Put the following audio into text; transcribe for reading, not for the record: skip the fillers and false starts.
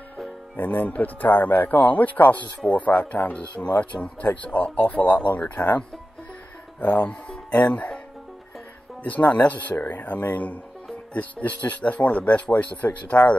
and then put the tire back on, which costs us 4 or 5 times as much and takes an awful lot longer time. And it's not necessary. I mean, it's just, that's one of the best ways to fix a tire.